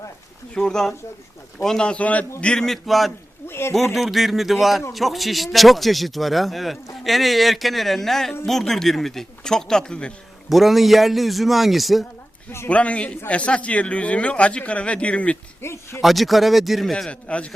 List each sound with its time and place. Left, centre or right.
0.5 s speech: centre
2.6 s a man's voice: centre
3.4 s a sound: left
3.9 s a man's voice: centre
10.5 s a man's voice: centre
12.6 s a man's voice: left
15.6 s speech: left
16.0 s a man's voice: centre
17.1 s a man's voice: centre